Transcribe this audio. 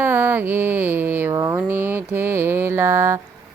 घेऊनी ठेला.